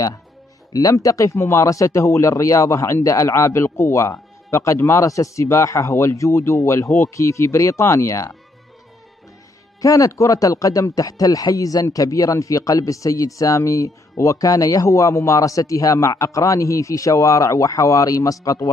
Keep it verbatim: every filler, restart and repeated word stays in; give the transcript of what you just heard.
لم تقف ممارسته للرياضة عند ألعاب القوى، فقد مارس السباحة والجودو والهوكي في بريطانيا. كانت كرة القدم تحتل حيزا كبيرا في قلب السيد سامي، وكان يهوى ممارستها مع أقرانه في شوارع وحواري مسقط.